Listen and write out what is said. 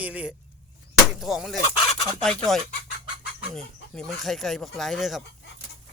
นี่เต็มท้องมันเลย เอาไปจ่อย นี่มันไข่ไก่บักหลายเลยครับ